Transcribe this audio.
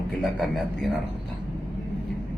killa kamiyab diyanor hotá.